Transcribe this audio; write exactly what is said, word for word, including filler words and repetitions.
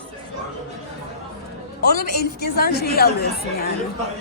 Orada bir Elif Gezen şeyi alıyorsun yani.